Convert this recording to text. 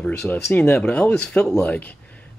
So I've seen that, but I always felt like